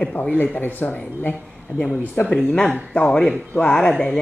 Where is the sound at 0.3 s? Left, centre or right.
Left.